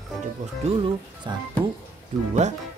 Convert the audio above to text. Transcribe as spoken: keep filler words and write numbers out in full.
Kita coblos dulu. Satu, dua,